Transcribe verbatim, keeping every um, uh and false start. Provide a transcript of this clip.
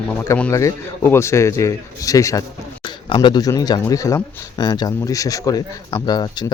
মামা কেমন লাগে? ও বলছে যে সেই স্বাদ। আমরা দুজনেই ঝালমুড়ি খেলাম। ঝালমুড়ি শেষ করে আমরা চিন্তা।